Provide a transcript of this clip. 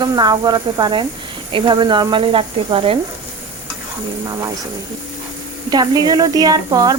নাও গড়াতে পারেন, এভাবে নর্মালি রাখতে পারেন। মামা এসে ডাবলিগুলো দেওয়ার পর।